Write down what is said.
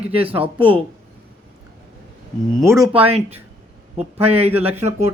చేసిన అప్పు 3.35 లక్షల కోట్లు.